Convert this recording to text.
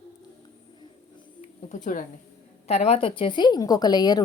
ఇప్పుడు చూడండి, తర్వాత వచ్చేసి ఇంకొక లేయర్.